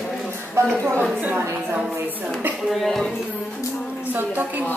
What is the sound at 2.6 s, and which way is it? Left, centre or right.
Speech, centre.